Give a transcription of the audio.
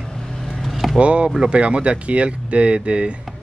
O lo pegamos de aquí de.